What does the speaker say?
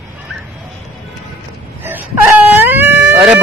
अरे।